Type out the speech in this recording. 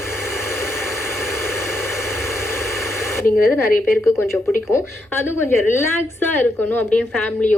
அப்படிங்கிறது நிறைய பேருக்கு கொஞ்சம் பிடிக்கும். அதுவும் கொஞ்சம் ரிலாக்ஸாக இருக்கணும் அப்படின்னு ஃபேமிலியோட.